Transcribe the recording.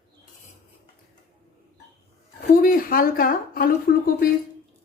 খুবই হালকা আলু ফুলকপির।